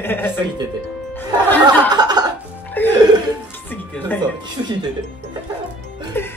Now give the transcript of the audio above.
来すぎてて。来すぎてない。そう、来すぎてて。